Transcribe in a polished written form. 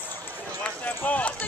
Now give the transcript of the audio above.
Watch that ball.